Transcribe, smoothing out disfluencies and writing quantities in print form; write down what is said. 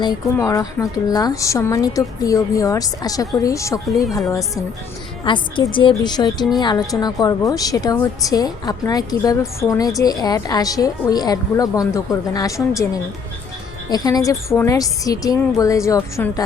আলাইকুম ওরহমতুল্লাহ। সম্মানিত প্রিয় ভিউয়ার্স, আশা করি সকলেই ভালো আছেন। আজকে যে বিষয়টি নিয়ে আলোচনা করব সেটা হচ্ছে আপনারা কিভাবে ফোনে যে অ্যাড আসে ওই অ্যাডগুলো বন্ধ করবেন। আসুন জেনে নিই। এখানে যে ফোনের সিটিং বলে যে অপশনটা